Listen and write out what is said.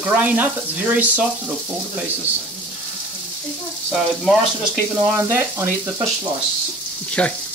Grain up, it's very soft, it'll fall to pieces. So Morris will just keep an eye on that. I need the fish slice. Okay.